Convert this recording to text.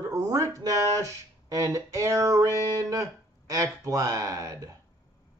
Rick Nash, and Aaron Ekblad.